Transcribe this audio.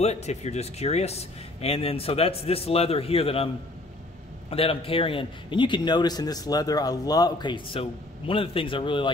It if you're just curious. And then so that's this leather here that I'm carrying. And you can notice in this leather, I love, okay, so one of the things I really like